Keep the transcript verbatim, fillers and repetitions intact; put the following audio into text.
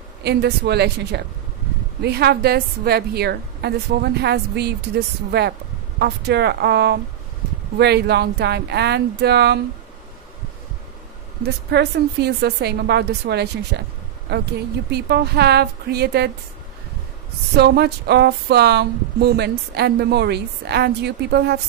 in this relationship. We have this web here, and this woman has weaved this web after a very long time, and um, this person feels the same about this relationship. Okay, you people have created so much of um, moments and memories, and you people have